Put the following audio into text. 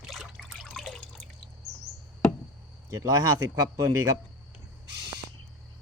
750ครับเพื่อนพี่ครับ